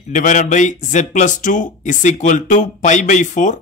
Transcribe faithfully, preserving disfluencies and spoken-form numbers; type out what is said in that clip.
Divided by z plus two is equal to pi by four.